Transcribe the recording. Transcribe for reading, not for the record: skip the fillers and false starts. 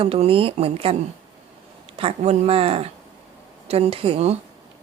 มตรงนี้เหมือนกัน ถักวนมา จนถึง